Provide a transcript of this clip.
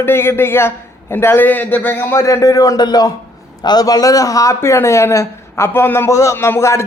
കിട്ടിക്ക. എന്റെ അളി, എന്റെ പെങ്ങന്മാർ രണ്ടുപേരും ഉണ്ടല്ലോ. അത് വളരെ ഹാപ്പിയാണ് ഞാൻ. അപ്പം നമുക്ക് അടുത്ത.